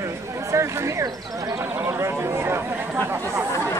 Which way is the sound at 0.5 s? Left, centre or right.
Right.